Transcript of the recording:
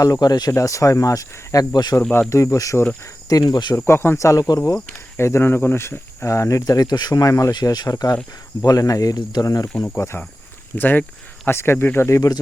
চালু করে সেটা 6 মাস, 1 বছর বা 2 বছর, 3 বছর, কখন চালু করব এই ধরনের কোনো নির্ধারিত সময় মালয়েশিয়ার সরকার বলে না এই ধরনের কোনো কথা। যাই হোক, আজকের ভিডিওটা এই পর্যন্ত।